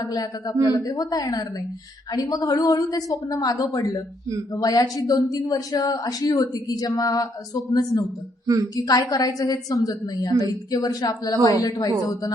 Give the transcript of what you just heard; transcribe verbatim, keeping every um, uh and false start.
लागलंय, आता तर आपल्याला ते होता येणार नाही. आणि मग हळूहळू ते स्वप्न मागं पडलं. वयाची दोन तीन वर्ष अशी होती की जेव्हा स्वप्नच नव्हतं, की काय करायचं हेच समजत नाही. आता इतके वर्ष आपल्याला पायलट व्हायचं होतं.